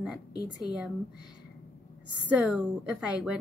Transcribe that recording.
At 8 a.m. So if I went